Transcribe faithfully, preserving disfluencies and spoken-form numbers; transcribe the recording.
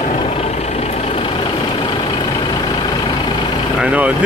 I know.